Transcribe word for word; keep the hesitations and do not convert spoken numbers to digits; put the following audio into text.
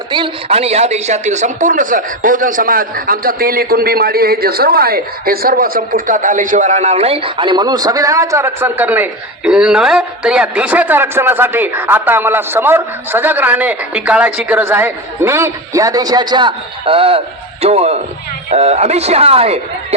आणि या देशातील संपूर्ण स- बहुजन समाज, आमचा तेली, कुणबी, माळी हे जे सर्व आहे, हे सर्व संपुष्टात आल्याशिवाय राहणार नाही. आणि म्हणून संविधानाचं रक्षण करणे नव्हे तर या देशाच्या रक्षणासाठी आता आम्हाला समोर सजग राहणे ही काळाची गरज आहे. मी या देशाच्या अ, जो अ, अमित शहा आहे.